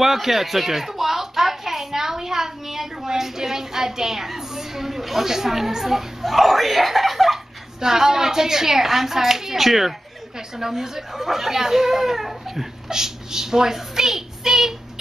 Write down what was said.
Wildcats, okay. The Wildcats. Okay, now we have Mia Glenn doing a dance. Okay. Song is it? Oh yeah. Stop. Oh, it's a cheer. I'm sorry. Cheer. Okay, so no music? No. Okay. Shh, shh, boys. C, C.